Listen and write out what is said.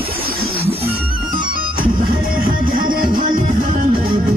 हजार भले।